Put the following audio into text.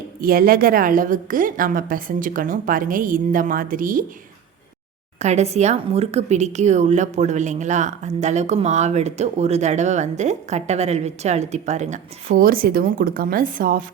இலகிற அளவுக்கு நம்ம பிசைஞ்சுக்கணும். பாருங்கள், இந்த மாதிரி. கடைசியாக முறுக்கு பிடிக்கி உள்ளே போடுவோம் இல்லைங்களா, அந்த அளவுக்கு மாவு எடுத்து ஒரு தடவை வந்து கட்டை விரல் வச்சு அழுத்தி பாருங்கள். ஃபோர்ஸ் எதுவும் கொடுக்காம சாஃப்ட்.